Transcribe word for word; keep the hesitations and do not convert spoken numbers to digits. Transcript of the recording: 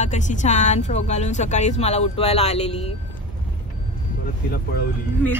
कशी छान फ्रॉक घालून सकाळीच मला उठवायला आलेली. परत तिला पळवली. मी.